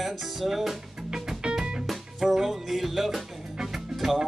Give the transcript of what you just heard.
Answer, for only love can.